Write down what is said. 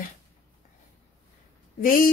These